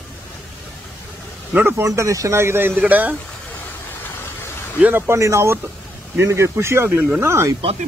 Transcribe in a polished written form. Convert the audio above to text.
ನೋಡು, ಫೌಂಟೇನ್ ಎಷ್ಟು ಚೆನ್ನಾಗಿದೆ ಹಿಂದ್ಗಡೆ. ಏನಪ್ಪ ನೀನು ಅವತ್ತು ನಿನಗೆ ಖುಷಿ ಆಗ್ಲಿಲ್ವೇನಾ ಈ ಪಾತಿ?